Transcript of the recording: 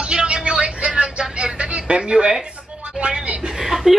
Sinong MUXL lang dyan, L? Dali. MUX? Ngayon eh.